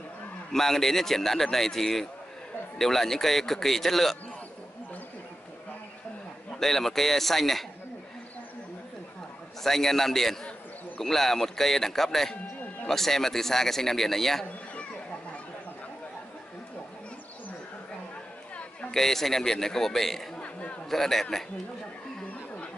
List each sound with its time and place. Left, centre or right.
0.5 s speech: centre
6.5 s speech: centre
9.6 s speech: centre
18.9 s speech: centre
20.3 s chatter: left
20.9 s speech: centre